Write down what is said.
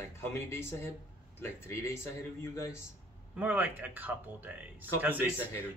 Like how many days ahead? Like 3 days ahead of you guys? More like a couple days. Couple days ahead of